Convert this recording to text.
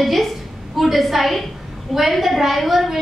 Who decide when the driver will